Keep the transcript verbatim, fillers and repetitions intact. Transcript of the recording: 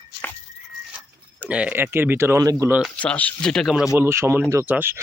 একের ভিতরে অনেকগুলো চাষ, যেটাকে আমরা বলবো সমন্বিত চাষ।